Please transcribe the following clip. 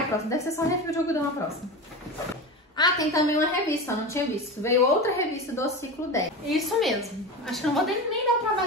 A próxima. Deve ser só refil de algodão a próxima. Ah, tem também uma revista, eu não tinha visto. Veio outra revista do ciclo 10. Isso mesmo. Acho que não vou nem dar o trabalho.